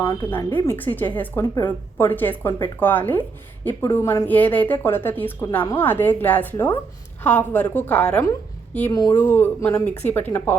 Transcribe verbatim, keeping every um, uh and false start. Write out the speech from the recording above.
బాగుంటుందండి. మిక్సీ చేసేసుకొని పొడి చేసుకొని పెట్టుకోవాలి. ఇప్పుడు మనం ఏదైతే కొలత తీసుకున్నామో అదే గ్లాస్లో హాఫ్ వరకు కారం, ఈ మూడు మనం మిక్సీ పట్టిన.